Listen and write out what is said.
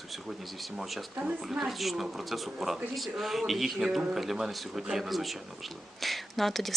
Сьогодні зі всіма учасниками політичного процесу порадитися. І їхня думка для мене сьогодні є надзвичайно важлива. Ну а тоді.